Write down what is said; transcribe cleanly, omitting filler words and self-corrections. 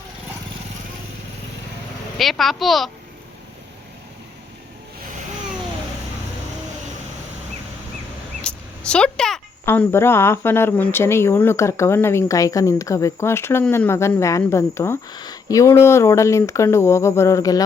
ಏ ಪಾಪು, ಸುಟ್ಟ. ಅವ್ನು ಬರೋ half an hour ಮುಂಚೆನೇ ಇವಳನ್ನು ಕರ್ಕೊಬಂದು ನಾವು ಹಿಂಗೆ ಕಾಯ್ಕೊಂಡು ನಿಂತ್ಕೋಬೇಕು. ಅಷ್ಟರೊಳಗೆ ನನ್ನ ಮಗನ ವ್ಯಾನ್ ಬಂತು. ಇವಳು ರೋಡಲ್ಲಿ ನಿಂತ್ಕೊಂಡು ಹೋಗೋ ಬರೋರಿಗೆಲ್ಲ.